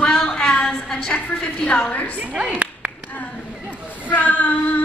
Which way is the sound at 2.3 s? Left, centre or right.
Centre.